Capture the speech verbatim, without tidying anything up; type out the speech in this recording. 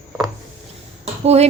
पोहे.